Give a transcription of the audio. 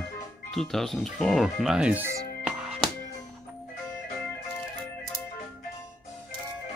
2004, nice.